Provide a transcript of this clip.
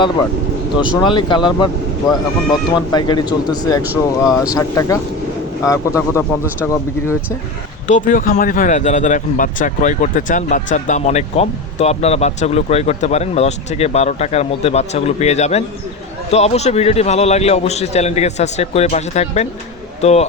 Bird. তো সোনালী colour bird এখন বর্তমান পাইকারি চলতেছে 160 টাকা, কোথাও কোথাও 50 টাকা বিক্রি হয়েছে। তো প্রিয় খামারি ভাইরা, যারা যারা এখন বাচ্চা ক্রয় করতে চান, বাচ্চার দাম অনেক কম, তো আপনারা বাচ্চাগুলো ক্রয় করতে পারেন, 10 থেকে 12 টাকার মধ্যে বাচ্চাগুলো পেয়ে যাবেন। তো অবশ্যই ভিডিওটি ভালো লাগলে অবশ্যই চ্যানেলটিকে সাবস্ক্রাইব করে পাশে থাকবেন। তো।